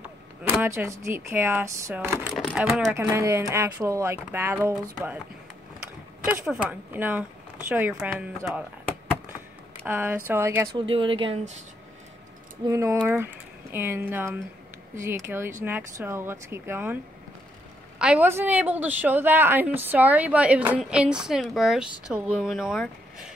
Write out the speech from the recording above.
Much as Deep Chaos, so I wouldn't recommend it in actual, like, battles, but just for fun, you know, show your friends, all that. So I guess we'll do it against Lunor and Z Achilles next, so let's keep going. I wasn't able to show that, I'm sorry, but it was an instant burst to Luinor.